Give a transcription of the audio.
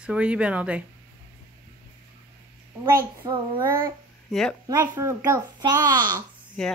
So where you been all day? Wait for work. Yep. Wait for go fast. Yeah.